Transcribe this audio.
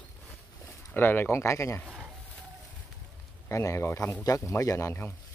Ở đây là có cái cả nhà. Cái này rồi thăm cũng chết mới giờ nền không.